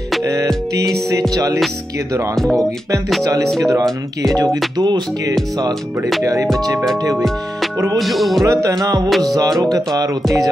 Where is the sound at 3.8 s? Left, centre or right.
Centre.